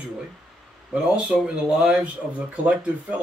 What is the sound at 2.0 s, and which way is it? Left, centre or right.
Speech, right.